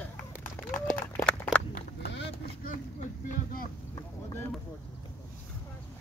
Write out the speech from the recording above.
Taip iškart atbėga.